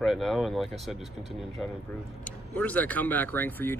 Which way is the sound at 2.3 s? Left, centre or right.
Centre.